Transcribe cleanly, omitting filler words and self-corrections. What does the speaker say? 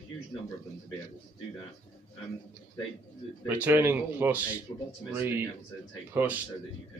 Huge number of them to be able to do that. Returning plus